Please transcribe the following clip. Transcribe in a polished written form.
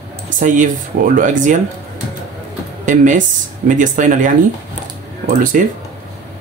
Save وأقول له axial MS mediastinal يعني، وأقول له save.